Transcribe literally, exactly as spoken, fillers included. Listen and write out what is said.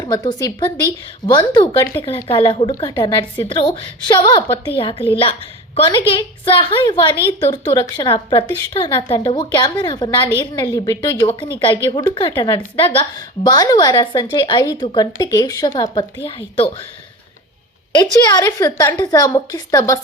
ಮತ್ತು ಸಿಬ್ಬಂದಿ ಒಂದು ಗಂಟೆಗಳ ಕಾಲ ಹುಡುಕಾಟ ನಡೆಸಿದ್ರೂ ಶವ ಪತ್ತೆಯಾಗಲಿಲ್ಲ. ಕೊನೆಗೆ ಸಹಾಯವಾಣಿ ತುರ್ತು ರಕ್ಷಣಾ ಪ್ರತಿಷ್ಠಾನ ತಂಡವು ಕ್ಯಾಮೆರಾವನ್ನ ನೀರಿನಲ್ಲಿ ಬಿಟ್ಟು ಯುವಕನಿಗಾಗಿ ಹುಡುಕಾಟ ನಡೆಸಿದಾಗ ಭಾನುವಾರ ಸಂಜೆ ಐದು ಗಂಟೆಗೆ ಶವ ಪತ್ತೆಯಾಯಿತು. ಎಚ್ಡಿಆರ್ಎಫ್ ತಂಡದ ಮುಖ್ಯಸ್ಥ.